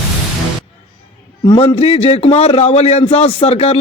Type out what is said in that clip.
मंत्री जयकुमार रावल यांचा सरकारला.